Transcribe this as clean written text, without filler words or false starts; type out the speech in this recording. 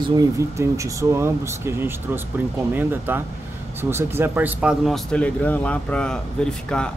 Um Invicta e um Tissot, ambos que a gente trouxe por encomenda, tá? Se você quiser participar do nosso Telegram lá para verificar